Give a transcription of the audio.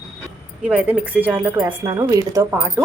ఇవైతే మిక్సీ జార్లోకి వేస్తున్నాను. వీటితో పాటు.